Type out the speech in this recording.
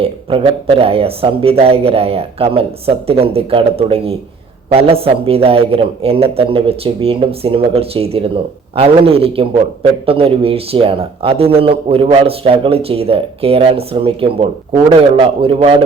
പ്രഗത്ഭരായ സംവിധായകരായ കമൽ, സത്യൻ അന്തിക്കാട് തുടങ്ങി പല സംവിധായകരും എന്നെ തന്നെ വെച്ച് വീണ്ടും സിനിമകൾ ചെയ്തിരുന്നു. അങ്ങനെയിരിക്കുമ്പോൾ പെട്ടെന്നൊരു വീഴ്ചയാണ്. അതിൽ നിന്നും ഒരുപാട് സ്ട്രഗിൾ ചെയ്ത് കയറാൻ ശ്രമിക്കുമ്പോൾ കൂടെയുള്ള ഒരുപാട്.